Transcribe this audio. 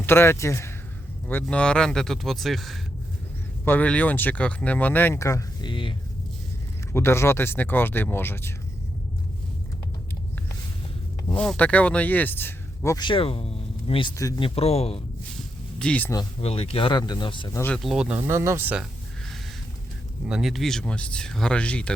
Треті. Видно, оренди тут в оцих павільйончиках не маленька, і удержатись не кожен може. Ну, таке воно є. Взагалі в місті Дніпро дійсно великі оренди на все, на житло, на все. На недвижимость, гаражі і так.